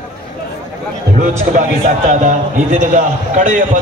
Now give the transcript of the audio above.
ರೋಚಕವಾಗಿ ಸಾಗ್ತಾ ಇದೆ ಈ ದಿನದ ಕಡೆಯ.